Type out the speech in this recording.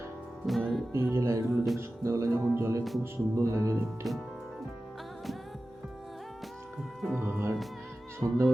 আর এই যে লাইটগুলো দেখ, সন্ধ্যাবেলা যখন জ্বলে খুব সুন্দর লাগে দেখতে। আর সন্ধ্যাবেলা।